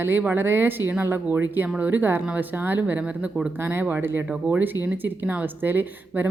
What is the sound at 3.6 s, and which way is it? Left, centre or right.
Speech, right.